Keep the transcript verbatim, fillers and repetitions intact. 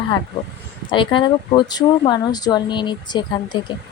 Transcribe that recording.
হাঁটবো। আর এখানে দেখো প্রচুর মানুষ জল নিয়ে নিচ্ছে এখান থেকে।